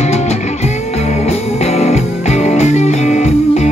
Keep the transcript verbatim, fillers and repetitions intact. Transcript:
(no speech)